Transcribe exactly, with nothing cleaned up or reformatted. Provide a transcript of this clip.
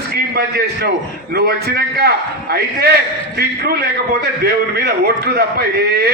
Scheme బంద్ చేసినావు. నువ్వు వచ్చినాక అయితే తిట్లు, లేకపోతే దేవుని మీద ఓట్లు తప్ప ఏ.